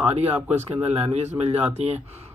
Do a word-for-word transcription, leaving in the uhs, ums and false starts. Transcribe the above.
सारी आपको इसके अंदर लैंग्वेज मिल जाती हैं।